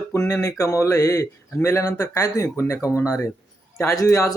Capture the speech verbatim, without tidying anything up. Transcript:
पुण्य नाही कमवलं हे आणि मेल्यानंतर काय तुम्ही पुण्य कमवणार आहेत? ते आजी आज.